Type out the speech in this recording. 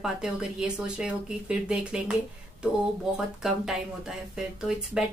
पाते हो, अगर ये सोच रहे हो कि फिर देख लेंगे तो बहुत कम टाइम होता है फिर। तो it's better.